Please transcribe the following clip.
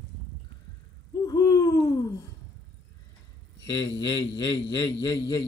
Woohoo! Hey, hey, hey, hey, hey, hey.